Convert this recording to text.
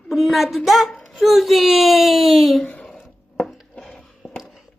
Bunun adı da Suzy.